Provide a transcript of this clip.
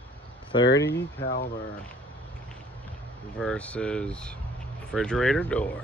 30 caliber versus refrigerator door.